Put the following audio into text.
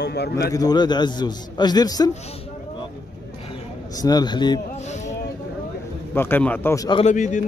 مرقد ولاد عزوز. اش داير في السن؟ سنان الحليب باقي ما عطاوش. أغلبية ديال.